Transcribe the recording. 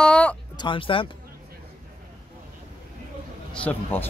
Timestamp. 7 past.